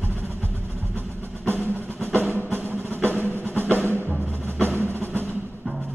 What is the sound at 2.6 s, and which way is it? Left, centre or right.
Music, right.